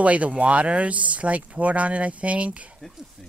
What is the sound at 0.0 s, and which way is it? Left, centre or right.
Speech, right.